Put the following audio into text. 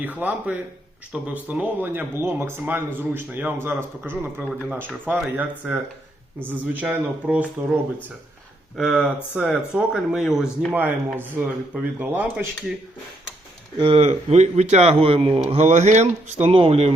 Їх лампи, щоб встановлення було максимально зручно. Я вам зараз покажу на прикладі нашої фари, як це зазвичай просто робиться. Це цоколь, ми його знімаємо з відповідно лампочки, витягуємо галоген, встановлюємо.